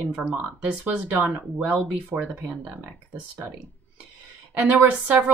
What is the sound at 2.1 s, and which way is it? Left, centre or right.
Speech, right.